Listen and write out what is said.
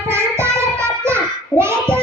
ప్రాంతాల పట్ల రైతుల.